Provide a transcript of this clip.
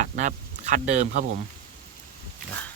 นะครับคลัตช์เดิมครับผม